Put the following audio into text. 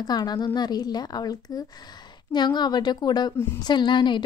കാണാമെന്നൊന്നും അറിയില്ല. അവൾക്ക് ഞങ്ങൾ അവരുടെ കൂടെ ചെല്ലാനായിട്ട്.